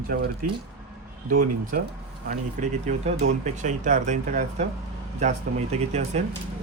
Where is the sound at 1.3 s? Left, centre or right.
Right.